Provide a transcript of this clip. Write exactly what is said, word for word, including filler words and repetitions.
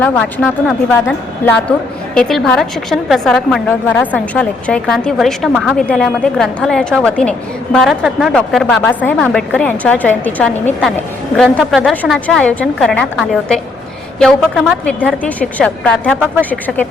वाचनातून अभिवादन. लातूर येथील भारत शिक्षण प्रसारक मंडळद्वारा संचालित जयक्रांती वरिष्ठ महाविद्यालयामध्ये ग्रंथालयाच्या वतीने भारतरत्न डॉक्टर बाबासाहेब आंबेडकर यांच्या जयंतीच्या निमित्ताने ग्रंथ प्रदर्शनाचे आयोजन करण्यात आले होते. या उपक्रमात विद्यार्थी, शिक्षक, प्राध्यापक व शिक्षकेतर.